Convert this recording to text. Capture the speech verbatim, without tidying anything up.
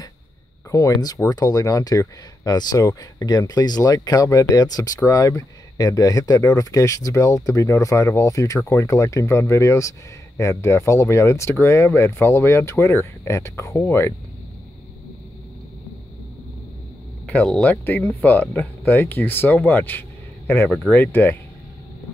Coins worth holding on to. Uh, so again, please like, comment, and subscribe, and uh, hit that notifications bell to be notified of all future coin collecting fun videos. And uh, follow me on Instagram and follow me on Twitter at Coin Collecting Fun. Thank you so much, and have a great day.